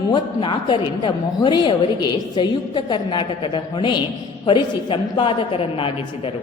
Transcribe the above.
34ರಿಂದ ಮೊಹರೆ ಅವರಿಗೆ ಸಂಯುಕ್ತ ಕರ್ನಾಟಕದ ಹೊಣೆ ಹೊರಿಸಿ ಸಂಪಾದಕರನ್ನಾಗಿಸಿದರು.